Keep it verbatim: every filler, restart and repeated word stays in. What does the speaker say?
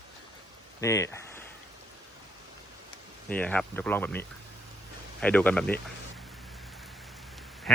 นี่ นี่นะครับ ยกล่องแบบนี้ ให้ดูกันแบบนี้